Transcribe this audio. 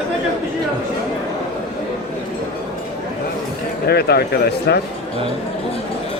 Evet arkadaşlar.